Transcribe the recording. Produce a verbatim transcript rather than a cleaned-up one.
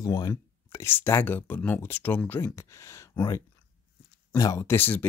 Wine, they stagger, but not with strong drink, right? Now, this is